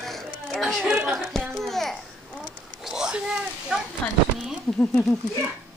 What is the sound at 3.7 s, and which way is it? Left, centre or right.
Speech, centre.